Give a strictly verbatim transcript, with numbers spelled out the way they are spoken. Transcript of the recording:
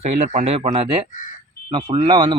Failure பண்ணவே பண்ணாது. ஆனால் ஃபுல்லாக வந்து.